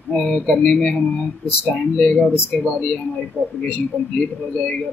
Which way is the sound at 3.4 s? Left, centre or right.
Left.